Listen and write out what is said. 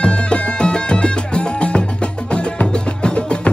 (no speech)